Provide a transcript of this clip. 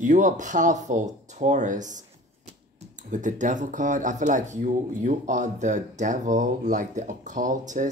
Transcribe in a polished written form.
You are powerful, Taurus. With the Devil card, I feel like you are the devil, like the occultist.